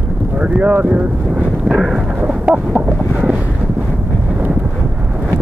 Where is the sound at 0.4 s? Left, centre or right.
Right.